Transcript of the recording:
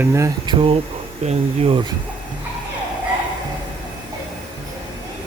Çok benziyor.